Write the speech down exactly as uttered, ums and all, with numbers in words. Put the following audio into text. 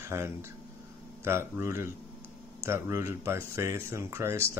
And that rooted that rooted by faith in Christ.